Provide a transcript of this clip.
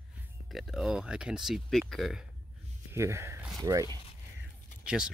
Good. Oh, I can see bigger here, right? Just